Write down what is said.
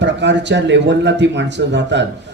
प्रकारच्या लेवलला ती माणसं जातात.